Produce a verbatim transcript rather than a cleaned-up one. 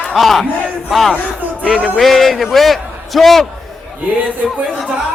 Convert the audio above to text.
อ่าอ่ายี่สิบวิยี่สิบวิชุก ยี่สิบวิสุดท้าย